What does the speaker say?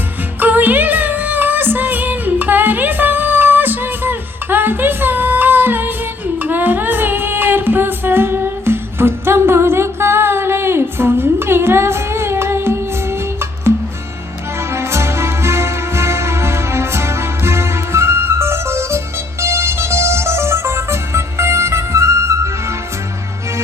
குயிலோசையின் பரிபாஷைகள் அதிகாலையின் வரவேற்புகள், புத்தம்புது காலை பொன்னிற வேளை.